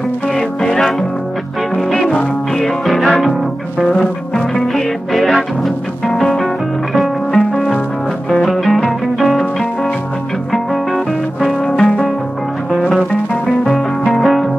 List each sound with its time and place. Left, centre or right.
0.4 s music: centre
2.5 s music: centre
3.9 s music: left
4.7 s music: centre
7.3 s music: centre
8.3 s music: centre
11.6 s music: centre
13.7 s music: centre